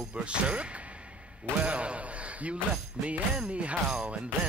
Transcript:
Berserk? Well, you left me anyhow, and then.